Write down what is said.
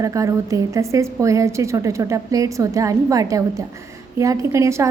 प्रकार होते, तसेच पोह्याचे छोट्या छोट्या प्लेट्स होत्या आणि वाट्या होत्या. या ठिकाणी अशा.